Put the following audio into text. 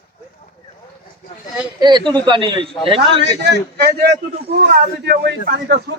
এতটুকু পানি হয়েছে। এই যে এতটুকু, আর ওই যে ওই পানিটা।